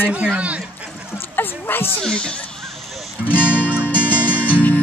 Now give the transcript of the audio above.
Paramore. Here it goes.